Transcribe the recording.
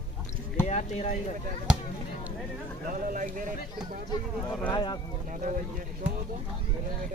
ले यार तेरा ही।